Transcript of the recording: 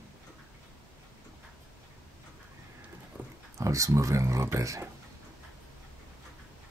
I'll just move in a little bit.